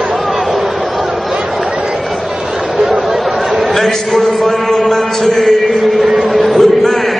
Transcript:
Next quarterfinal, mat 2, with man.